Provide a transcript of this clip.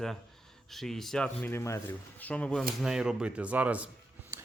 60 мм. Що ми будемо з нею робити? Зараз.